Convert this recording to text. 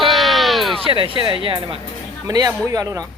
ရှက်တယ် ရှက်တယ် ဒီမှာ မနေ့က မိုးရွာလို့နော်။